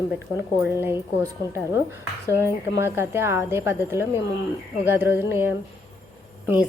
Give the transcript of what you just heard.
పెట్టుకొని కోళ్ళని అవి కోసుకుంటారు. సో ఇంకా మాకైతే అదే పద్ధతిలో మేము ఉగాది రోజున.